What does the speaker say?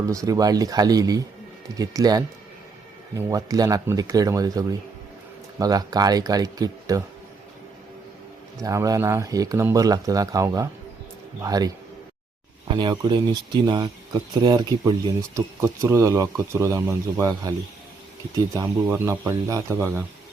दुसरी बालडी खाली इली, ती घेतल्यान आणि वतल्यान आतमध्ये क्रेडमध्ये सगळी. बघा, काळी काळी किट्ट जांभळा ना एक नंबर लागतं ना खाऊ का, भारी. आणि अकडे नुसती ना कचऱ्यासारखी पडली, नुसतो कचरो झालो हा कचरो जांभळांचो. बघा खाली किती जांभूळ वरना पडला आता बघा.